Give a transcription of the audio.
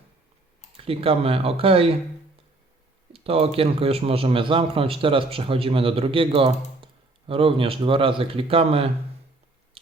Klikamy OK. To okienko już możemy zamknąć. Teraz przechodzimy do drugiego. Również dwa razy klikamy.